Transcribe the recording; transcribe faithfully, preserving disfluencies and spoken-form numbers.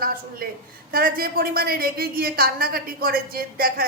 না শুনলে তারা যে পরিমাণে রেগে গিয়ে কান্নাকাটি করে, জেদ দেখায়।